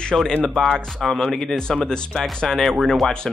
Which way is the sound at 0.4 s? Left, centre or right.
Centre.